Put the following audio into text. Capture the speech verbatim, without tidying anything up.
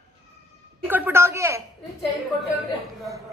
ಕೊಟ್ಬಿಟ್ಟು ಹೋಗಿ.